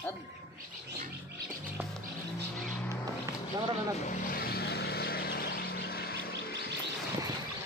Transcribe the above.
Camera man.